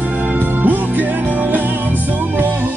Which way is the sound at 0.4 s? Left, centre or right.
Right.